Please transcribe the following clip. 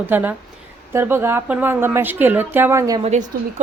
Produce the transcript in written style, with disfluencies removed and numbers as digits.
बनवताना. तर बघा, आपण वांगं मॅश केलं, त्या वांग्यामध्येच तुम्ही.